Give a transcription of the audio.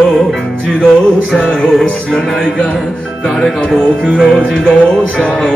自動車を知らないか、誰か僕の自動車を。